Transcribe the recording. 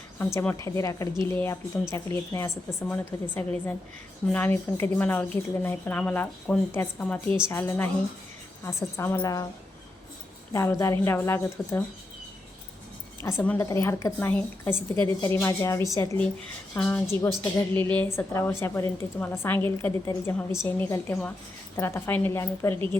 आमच्या मोठ्या दिराकडे गेले, आपली तुमच्याकडे येत नाही, असं तसं म्हणत होते सगळेजण. म्हणून आम्ही पण कधी मनावर घेतलं नाही, पण आम्हाला कोणत्याच कामात यश आलं नाही. असंच आम्हाला दारोदार हिंडावं लागत होतं असं म्हणलं तरी हरकत नाही. कशी कधीतरी माझ्या आयुष्यातली जी गोष्ट घडलेली आहे 17 वर्षापर्यंत ते तुम्हाला सांगेल कधीतरी, जेव्हा विषय निघेल तेव्हा. तर आता फायनली आम्ही परडी घेतली.